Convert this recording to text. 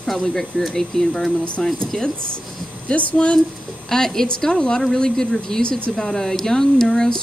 Probably great for your AP Environmental Science kids. This one, it's got a lot of really good reviews. It's about a young.